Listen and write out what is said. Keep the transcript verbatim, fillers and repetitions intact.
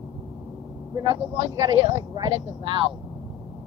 For knuckleballs, you gotta hit like right at the valve.